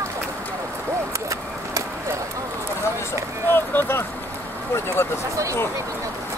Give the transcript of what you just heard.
これでよかったです。